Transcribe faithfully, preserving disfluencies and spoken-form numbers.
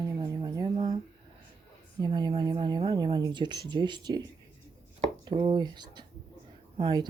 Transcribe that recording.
Nie ma, nie ma, nie ma. Nie ma, nie ma, nie ma, nie ma, nie ma nigdzie trzydzieści. Tu jest. A i